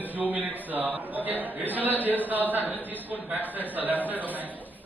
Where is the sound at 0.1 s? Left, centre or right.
Right.